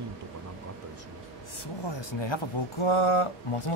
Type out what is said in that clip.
ンとかなんかあったりします？そうですね、やっぱ僕は松本。